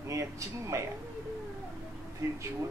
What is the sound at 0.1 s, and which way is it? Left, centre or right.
Speech, right.